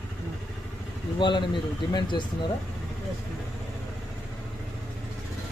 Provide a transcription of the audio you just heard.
ఇవ్వాలని మీరు డిమాండ్ చేస్తున్నారా? చేస్తున్నారు.